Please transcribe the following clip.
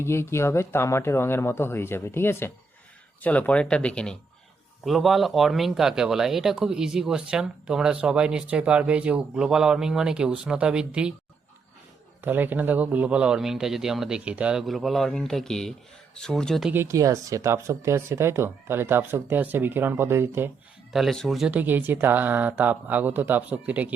গিয়ে কী হবে? তামাটে রঙের মতো হয়ে যাবে, ঠিক আছে? চলো পরেরটা দেখে নিই। গ্লোবাল ওয়ার্মিং কাকে বলা হয়? এটা খুব ইজি কোশ্চেন, তোমরা সবাই নিশ্চয়ই পারবে যে গ্লোবাল ওয়ার্মিং মানে কি? উষ্ণতা বৃদ্ধি। তাহলে এখানে দেখো, গ্লোবাল ওয়ার্মিংটা যদি আমরা দেখি, তাহলে গ্লোবাল ওয়ার্মিংটা কি? সূর্য থেকে কি আসছে? তাপশক্তি আসছে, তাই তো? তাহলে তাপশক্তি আসছে বিকিরণ পদ্ধতিতে। তাহলে সূর্য থেকে এই যে তাপ, আগত তাপশক্তিটা কি?